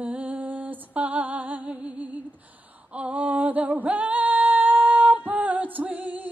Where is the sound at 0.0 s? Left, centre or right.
Right.